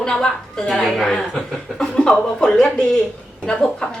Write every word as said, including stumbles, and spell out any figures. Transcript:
นะว่าคืออะไรนะหมอบอกผลเลือดดี ระบบขับ